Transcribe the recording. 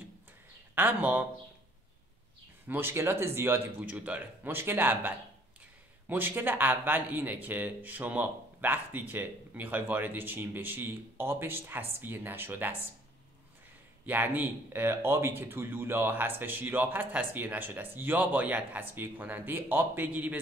اما مشکلات زیادی وجود داره. مشکل اول اینه که شما وقتی که می‌خوای وارد چین بشی، آبش تصفیه نشده است. یعنی آبی که تو لوله هست و شیراب هست تصفیه نشده است. یا باید تصفیه کننده آب بگیری.